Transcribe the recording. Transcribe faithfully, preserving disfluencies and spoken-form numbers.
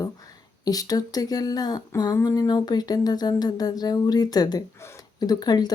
ಇಷ್ಟೊತ್ತಿಗೆಲ್ಲ ಮಾಮೂಲಿ ನಾವು ಪೇಟೆಯಿಂದ ತಂದದ್ದಾದರೆ ಉರಿತದೆ. ಇದು ಕಳೆದ.